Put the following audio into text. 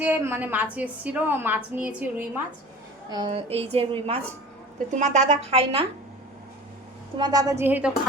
মানে মাছ এসেছিলো, মাছ নিয়েছি, রুই মাছ। এই যে রুই মাছ। তো তোমার দাদা খায় না, তোমার দাদা যেহেতু।